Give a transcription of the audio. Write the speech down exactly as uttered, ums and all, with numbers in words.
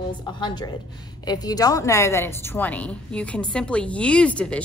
A hundred. If you don't know that it's twenty, you can simply use division.